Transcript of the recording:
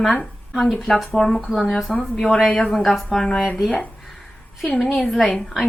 Hemen hangi platformu kullanıyorsanız bir oraya yazın Gaspar Noé diye. Filmini izleyin.